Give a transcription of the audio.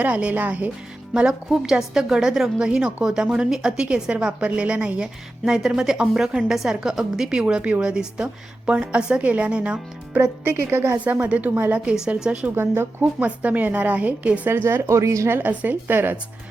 आलेला आहे. मला खूप जास्त गडद रंगही नको होता, म्हणून मी अति केसर वापरलेला नाही आहे, नाहीतर मग ते आम्रखंडसारखं अगदी पिवळं पिवळं दिसतं. पण असं केल्याने ना प्रत्येक एका घासामध्ये तुम्हाला केसरचा सुगंध खूप मस्त मिळणार आहे, केसर जर ओरिजिनल असेल तरच.